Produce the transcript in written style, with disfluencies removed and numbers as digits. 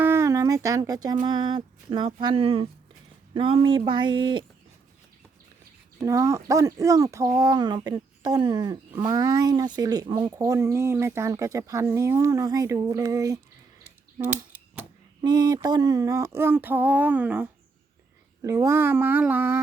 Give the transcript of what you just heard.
นะแม่จันก็จะมาเนาะพัน เนาะมีใบ เนาะต้นเอื้องทองเนาะเป็นต้นไม้นะสิริมงคลนี่แม่จันก็จะพันนิ้วเนาะให้ดูเลย เนาะ นี่ต้นเนาะเอื้องทองเนาะ หรือว่าม้าลา